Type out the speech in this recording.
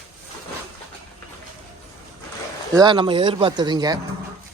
இதுதான் நம்ம எதிர்பார்த்ததுங்க.